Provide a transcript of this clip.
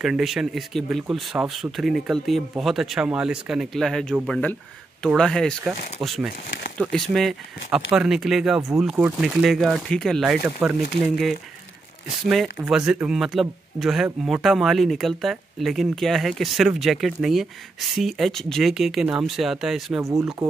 Condition इसकी बिल्कुल साफ़ सुथरी निकलती है। बहुत अच्छा माल इसका निकला है, जो बंडल तोड़ा है इसका उसमें। तो इसमें अपर निकलेगा, वूल कोट निकलेगा, ठीक है, लाइट अपर निकलेंगे। इसमें वज़न मतलब जो है मोटा माल ही निकलता है, लेकिन क्या है कि सिर्फ जैकेट नहीं है, CHJK के नाम से आता है। इसमें वूल कोट।